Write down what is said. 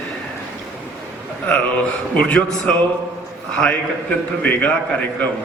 ऊर्जोत्सव हा एक अत्यंत वेगळा कार्यक्रम.